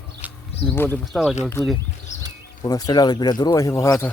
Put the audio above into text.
Не було де поставити, от люди понаставляли біля дороги багато.